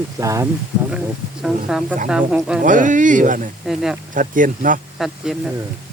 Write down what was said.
3 36 23กับ36เออ โอ้ยว่าเนี่ย ได้แล้ว ชัดเจนเนาะ ชัดเจนแล้ว เออ